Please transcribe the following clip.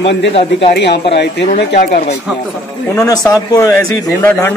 संबंधित अधिकारी यहाँ पर आए थे, उन्होंने क्या कार्रवाई की? उन्होंने सांप को ऐसे ही ढूंढा।